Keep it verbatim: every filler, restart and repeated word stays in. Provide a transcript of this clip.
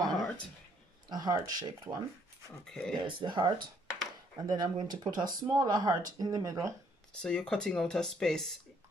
Heart. A heart-shaped one. Okay. There's the heart. And then I'm going to put a smaller heart in the middle. So you're cutting out a space.